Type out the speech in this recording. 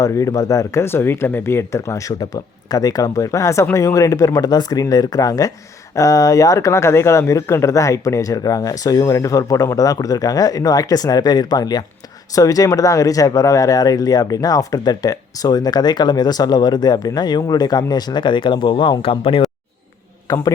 ஒரு வீடு மாதிரி தான் இருக்குது. ஸோ வீட்டில் மேபி எடுத்துருக்கலாம், ஷூட்டப்பு கதைக்களம் போயிருக்கலாம். ஆஸ் ஆஃப் இவங்க ரெண்டு பேர் மட்டும் தான் ஸ்க்ரீனில் இருக்கிறாங்க. யாருக்கெல்லாம் கதைக்களம் இருக்குன்றதை ஹைட் பண்ணி வச்சிருக்காங்க. ஸோ இவங்க ரெண்டு பேர் ஃபோட்டோ மட்டும் தான் கொடுத்துருக்காங்க. இன்னும் ஆக்டர்ஸ் நிறைய பேர் இருப்பாங்க இல்லையா? ஸோ விஜய் மட்டும் தான் அங்கே ரீச் ஆகிருப்பாரா, வேறு யாரும் இல்லையா அப்படின்னா after that. So இந்த கதைக்களம் ஏதோ சொல்ல வருது அப்படின்னா இவங்களுடைய காம்பினேஷனில் கதைக்களம் போகும். அவங்க கம்பெனி.